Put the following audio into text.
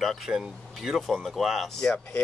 Production, beautiful in the glass. Yeah,